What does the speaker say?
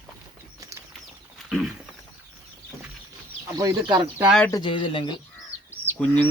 അപ്പോൾ ഇത് കറക്റ്റായിട്ട് ചെയ്തില്ലെങ്കിൽ കുഞ്ഞുങ്ങൾ.